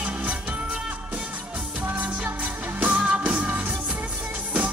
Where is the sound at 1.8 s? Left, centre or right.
Right.